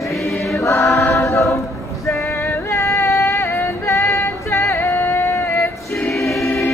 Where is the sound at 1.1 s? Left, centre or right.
Left.